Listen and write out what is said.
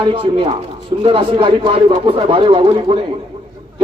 आणि चिमण्या सुंदर अशी गाडी पाहिली. बापूसाहेब भारे, वाघोली, पुणे.